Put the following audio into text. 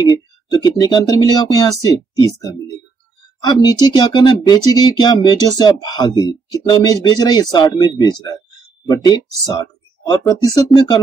तो कितने का अंतर मिलेगा आपको यहाँ से 30 का मिलेगा। अब नीचे क्या करना है, बेची गई क्या मेजों से आप भाग दीजिए, कितना मेज बेच रहा है ये 60 मेज बेच रहा है, बटे 60, और प्रतिशत में करना।